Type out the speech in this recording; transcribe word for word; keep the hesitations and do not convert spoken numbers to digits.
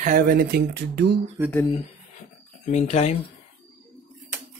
Have anything to do within meantime.